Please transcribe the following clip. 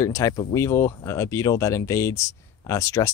Certain type of weevil, a beetle that invades stressed